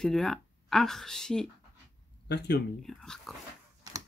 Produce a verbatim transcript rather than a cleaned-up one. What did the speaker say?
C'est de la Archi... Archéomie. Arco.